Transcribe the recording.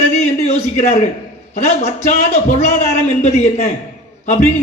என்று யோசிக்கிறார்கள். அதாவது வற்றாத பொருளாதாரம் என்பது என்ன அப்படின்னு.